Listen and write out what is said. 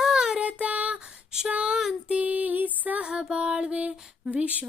ಭಾರತ, ಶಾಂತಿ ಸಹಬಾಳ್ವೆ ವಿಶ್ವ.